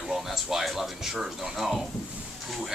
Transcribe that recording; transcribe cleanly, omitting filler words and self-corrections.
Well, and that's why a lot of insurers don't know who